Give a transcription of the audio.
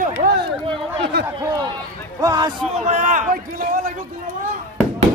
Oi, गोलावा लायगौ गोलावा।